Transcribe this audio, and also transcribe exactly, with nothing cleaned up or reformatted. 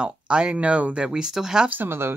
I know that we still have some of those.